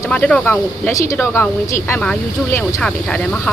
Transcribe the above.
ကျမ TikTok ကောင်လက်ရှိ TikTok ကောင်ဝင်ကြည့်အဲ့မှာ YouTube link ကိုချပေးထားတယ်မဟာ။